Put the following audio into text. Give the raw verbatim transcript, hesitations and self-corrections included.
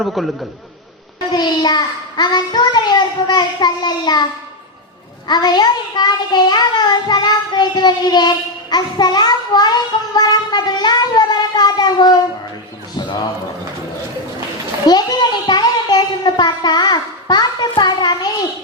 கொள்ளுங்கள். அல்ஹம்துலில்லாஹ். அவன் தூதர் புகழ் ஸல்லல்லாஹ். அவரோரின் காணிக்கையாக ஒரு சலாம் கிடைத்து வருகிறேன். அஸ்ஸலாமு அலைக்கும் வரஹ்மத்துல்லாஹி வபரகாத்துஹு. வஅலைக்கும் அஸ்ஸலாம் வரஹ்மத்துல்லாஹி. எதிரணி தலைவன் பேசணும்னு பார்த்தா பாட்டு பாடுற மாதிரி.